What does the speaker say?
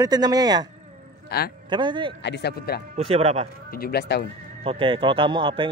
Itu namanya ya? Ah? Siapa tadi? Adi Saputra. Usia berapa? 17 tahun. Oke, kalau kamu apa yang